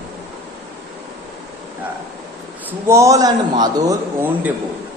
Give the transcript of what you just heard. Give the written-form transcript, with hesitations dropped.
হ্যাঁ, Subal and Madal owned a boat.